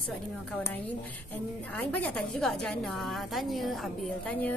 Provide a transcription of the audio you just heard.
Sebab dia memang kawan Ain. And Ain banyak tanya juga, Jana tanya, Abil tanya.